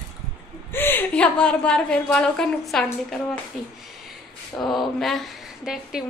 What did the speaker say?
या बार बार फिर बालों का नुकसान नहीं करवाती। तो मैं देखती हूँ।